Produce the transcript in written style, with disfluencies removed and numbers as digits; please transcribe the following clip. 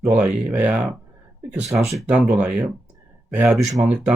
dolayı veya kıskançlıktan dolayı veya düşmanlıktan.